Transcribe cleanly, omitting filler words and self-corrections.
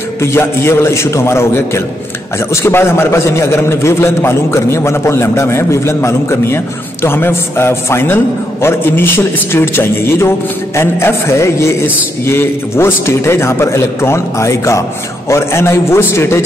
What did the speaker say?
तो ये वाला इशू तो हमारा हो गया किल। अच्छा, उसके बाद हमारे पास यानी अगर हमने वेवलेंथ मालूम करनी है 1 अपॉन लैम्डा में वेवलेंथ मालूम करनी है तो हमें फाइनल और इनिशियल स्टेट चाहिए। ये जो NF है ये वो स्टेट है जहां पर इलेक्ट्रॉन आएगा और NI वो स्टेट है।